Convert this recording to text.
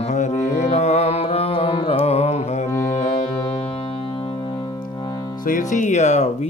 Hare Ram Ram Ram Hare Hare. So you see, we